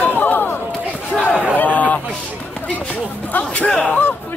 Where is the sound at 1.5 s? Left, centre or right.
Left.